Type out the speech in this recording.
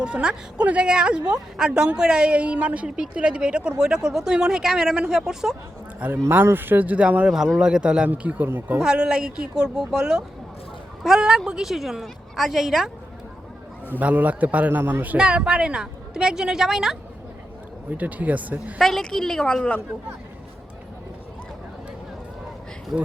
করছো না, কোনো জায়গায় আসবো আর ডং কইরা এই মানুষের পিক তুলে দিবে, এটা করবো এটা করবো। তুমি মনে হয় ক্যামেরাম্যান হয়ে পড়ছো। আরে মানুষের যদি আমার ভালো লাগে তাহলে আমি কি করবো কও? ভালো লাগে কি করব বলো? ভালো লাগবো কিসের জন্য? আজাইরা। ভালো লাগতে পারে না মানুষের? না পারে না। তুমি একজনের জামাই না? ওইটা ঠিক আছে। তাইলে কি লেগে ভালো লাগবো? ও।